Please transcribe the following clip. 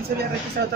Se había registrado.